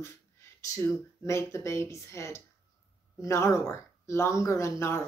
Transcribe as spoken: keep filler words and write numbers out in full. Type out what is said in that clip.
To make the baby's head narrower, longer and narrower.